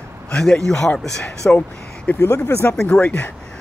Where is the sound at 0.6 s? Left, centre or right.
Centre.